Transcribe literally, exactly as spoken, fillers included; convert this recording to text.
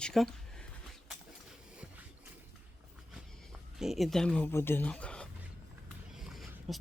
І йдемо в будинок.